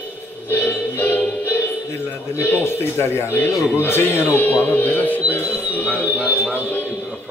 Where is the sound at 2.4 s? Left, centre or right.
Left.